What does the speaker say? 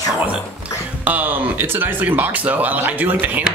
How was it? It's a nice looking box though. I do like the handle.